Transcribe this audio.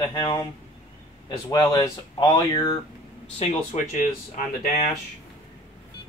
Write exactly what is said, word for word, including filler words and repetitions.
The helm, as well as all your single switches on the dash.